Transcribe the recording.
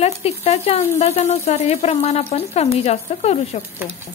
तिखटाच्या अंदाजानुसार हे प्रमाण आपण कमी जास्त करू शकतो.